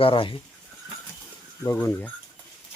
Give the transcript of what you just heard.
आहे, बघून घ्या.